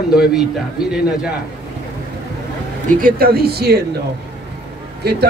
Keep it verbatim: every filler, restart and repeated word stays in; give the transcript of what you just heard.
Evita, miren allá. ¿Y qué está diciendo? ¿Qué está